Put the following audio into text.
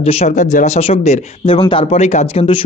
সরকার জেলা শাসকদের, এবং তারপরেই কাজ কিন্তু।